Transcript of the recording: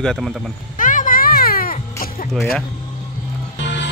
Juga teman-teman. Tuh ya.